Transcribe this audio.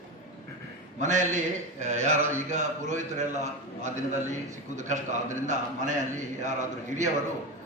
ಮನೆಯಲ್ಲಿ ಯಾರು ಈಗ ಪುರೋಹಿತರೆಲ್ಲ ಆ ದಿನದಲ್ಲಿ ಸಿಕ್ಕುವುದು ಕಷ್ಟ. ಆದ್ದರಿಂದ ಮನೆಯಲ್ಲಿ ಯಾರಾದರೂ ಹಿರಿಯವರು.